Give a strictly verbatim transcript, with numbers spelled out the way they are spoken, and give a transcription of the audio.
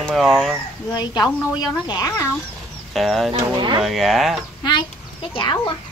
Mới ngon á. Rồi trộn nuôi vô nó gã không? Trời ơi, nuôi mà gã. Hai cái chảo quá.